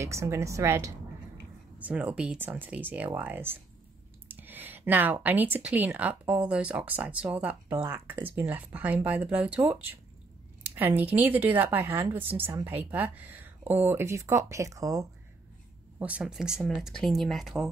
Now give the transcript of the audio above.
Because I'm going to thread some little beads onto these earwires. Now, I need to clean up all those oxides, so all that black that's been left behind by the blowtorch. And you can either do that by hand with some sandpaper, or if you've got pickle or something similar to clean your metal,